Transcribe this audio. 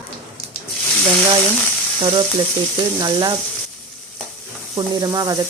வெங்காயம் கருவேப்பிலை சேர்த்து நல்லா பொன்னிறமாக.